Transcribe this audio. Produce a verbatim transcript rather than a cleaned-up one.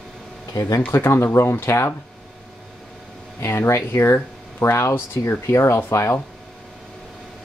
Okay, then click on the Roam tab, and right here, browse to your P R L file.